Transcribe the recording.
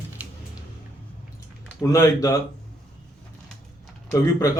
पुन्हा एकदा कवी प्रकाश.